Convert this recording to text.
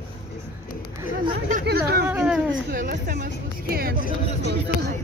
Now you can come into the square. Last time I was here and it was closed.